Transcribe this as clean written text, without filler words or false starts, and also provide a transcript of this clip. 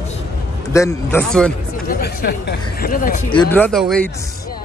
Then that's when you'd rather wait.